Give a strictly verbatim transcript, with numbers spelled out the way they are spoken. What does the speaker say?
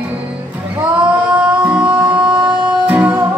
Call.